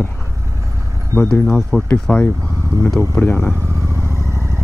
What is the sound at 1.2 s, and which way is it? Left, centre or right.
Speech, centre.